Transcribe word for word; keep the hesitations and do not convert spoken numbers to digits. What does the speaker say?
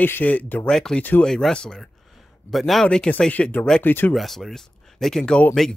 Shit directly to a wrestler. But now they can say shit directly to wrestlers. They can go make